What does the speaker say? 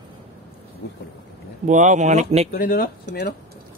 Wow, mga niknik. Ito rin doon, no? Sa may ano?